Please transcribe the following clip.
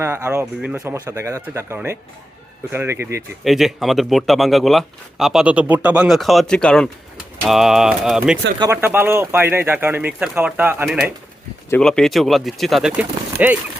আরও বিভিন্ন সমস্যা দেখা যাচ্ছে, যার কারণে ওইখানে রেখে দিয়েছি। এই যে আমাদের বোটটা ভাঙ্গাগুলা, আপাতত বোটটা ভাঙ্গা খাওয়াচ্ছি, কারণ মিক্সার খাবারটা ভালো পাই নাই, যার কারণে মিক্সার খাবারটা আনি নাই। যেগুলো পেয়েছি ওগুলো দিচ্ছি তাদেরকে। এই।